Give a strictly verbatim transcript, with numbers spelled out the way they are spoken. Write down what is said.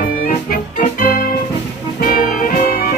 (no speech)